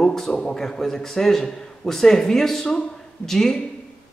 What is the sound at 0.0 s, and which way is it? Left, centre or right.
A man's voice, centre.